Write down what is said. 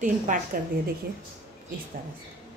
3 part कर दिए, देखिए इस तरह से।